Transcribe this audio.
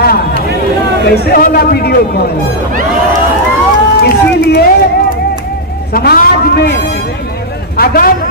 कैसे होला video call? इसीलिए समाज में अगर।